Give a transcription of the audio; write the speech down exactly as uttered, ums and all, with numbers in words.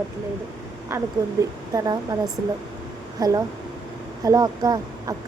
లేదు అనుకుంది తన మనసులో. హలో హలో అక్క అక్క.